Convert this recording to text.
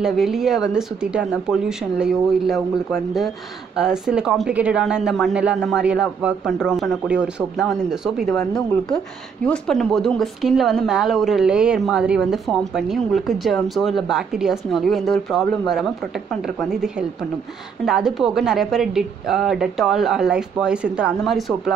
இல்லை வெளியே வந்து சுற்றிட்டு அந்த பொல்யூஷன்லையோ இல்லை உங்களுக்கு வந்து சில காம்ப்ளிகேட்டடான இந்த மண்ணில் அந்த மாதிரியெல்லாம் ஒர்க் பண்ணுறவங்க பண்ணக்கூடிய ஒரு சோப் தான் வந்து இந்த சோப். இது வந்து உங்களுக்கு யூஸ் பண்ணும்போது உங்கள் ஸ்கின்ல வந்து மேலே ஒரு லேயர் மாதிரி வந்து ஃபார்ம் பண்ணி உங்களுக்கு ஜெர்ம்ஸோ இல்லை பாக்டீரியாஸ்னாலையோ எந்த ஒரு ப்ராப்ளம் வராமல் ப்ரொடெக்ட் பண்ணுறதுக்கு வந்து இது ஹெல்ப் பண்ணும். அண்ட் அது போக நிறைய பேர் டெட்டால், லைஃப் பாய், சிந்தல் அந்த மாதிரி சோப்லாம்.